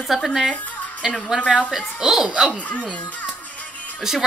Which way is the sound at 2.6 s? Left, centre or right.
Left.